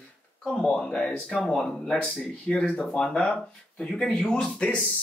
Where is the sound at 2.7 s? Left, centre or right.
Centre.